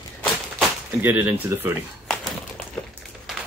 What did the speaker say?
And get it into the Foodi.